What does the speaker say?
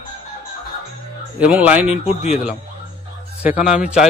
এবং line input দিয়ে দিলাম। সেখানে আমি চাই।